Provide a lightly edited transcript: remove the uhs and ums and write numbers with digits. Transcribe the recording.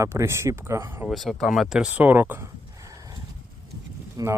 Прищіпка, висота 1,40 м. На.